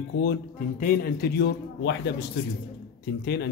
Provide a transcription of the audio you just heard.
يكون تنتين anterior وواحدة posterior، تنتين.